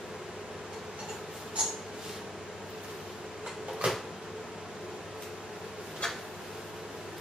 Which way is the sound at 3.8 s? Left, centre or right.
Right.